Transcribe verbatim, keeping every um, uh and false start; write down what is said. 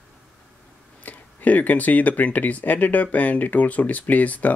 Here you can see the printer is added up and it also displays the